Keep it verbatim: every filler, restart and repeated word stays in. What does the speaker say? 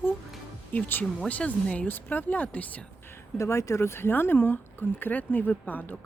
І вчимося з нею справлятися. Давайте розглянемо конкретний випадок.